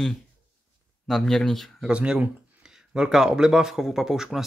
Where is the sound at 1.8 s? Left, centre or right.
Centre.